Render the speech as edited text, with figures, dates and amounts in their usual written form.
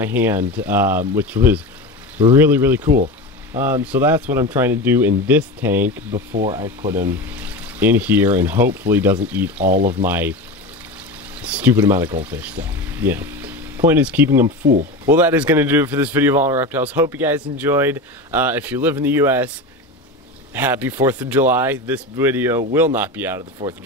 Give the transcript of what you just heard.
My hand, which was really, really cool. So that's what I'm trying to do in this tank before I put him in here, and hopefully doesn't eat all of my stupid amount of goldfish. So, yeah. Point is keeping them full. Well, that is going to do it for this video of All Reptiles. Hope you guys enjoyed. If you live in the U.S., happy 4th of July. This video will not be out of the 4th of